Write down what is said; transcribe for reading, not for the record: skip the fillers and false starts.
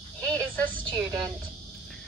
He is a student.